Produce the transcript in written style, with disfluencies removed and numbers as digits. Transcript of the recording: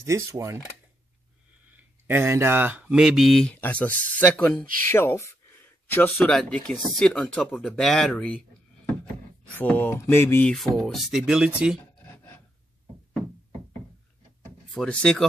This one, and maybe as a second shelf, just so that they can sit on top of the battery for maybe for stability, for the sake